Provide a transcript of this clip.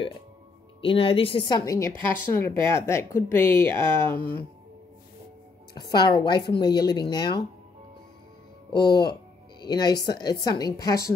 You know, this is something you're passionate about that could be far away from where you're living now. Or, you know, it's something passionate.